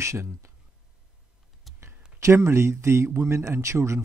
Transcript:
Generally, the Women and Children.